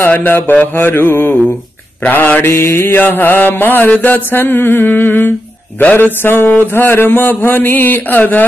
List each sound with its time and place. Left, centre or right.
0.0 s mantra: left
2.4 s mantra: left